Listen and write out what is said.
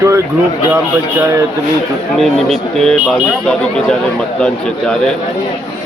Group ગ્રામ પંચાયતની ચૂંટણી નિમિત્તે 22 તારીખે જ્યારે મતદાન છે ત્યારે.